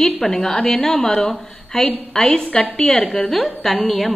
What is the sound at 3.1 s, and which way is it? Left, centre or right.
A woman's voice, centre.